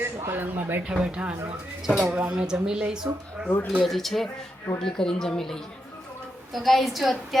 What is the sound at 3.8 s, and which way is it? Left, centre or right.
A woman's voice, centre.